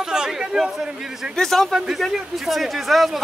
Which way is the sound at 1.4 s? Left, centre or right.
Centre.